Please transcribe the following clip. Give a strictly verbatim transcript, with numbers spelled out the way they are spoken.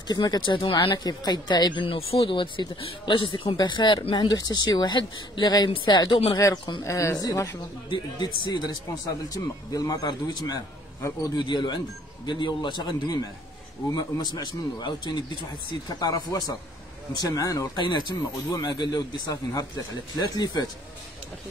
كيف ما كتشاهدوا معنا كيبقى يدعي بالنفوذ، وهذا السيد الله يجازيكم بخير ما عنده حتى شي واحد اللي غيساعدو من غيركم. آه مرحبا. ديت السيد responsable تما ديال المطار، دويت معاه، ال audio ديالو عندي، قال لي والله حتى غندوي معاه وما, وما سمعش منه. عاوتاني ديت واحد السيد كطرف وسط مشى معانا ولقيناه تما ودوا معاه، قال له ودي صافي نهار ثلاث على ثلاث اللي فات.